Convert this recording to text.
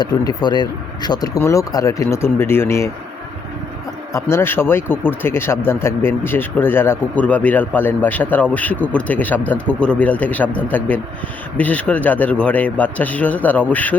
24-এর সতর্কমূলক আরও একটি নতুন ভিডিও নিয়ে। আপনারা সবাই কুকুর থেকে সাবধান থাকবেন, বিশেষ করে যারা কুকুর বা বিড়াল পালেন বাসা, তারা অবশ্যই কুকুর থেকে সাবধান, কুকুর ও বিড়াল থেকে সাবধান থাকবেন। বিশেষ করে যাদের ঘরে বাচ্চা শিশু আছে তারা অবশ্যই।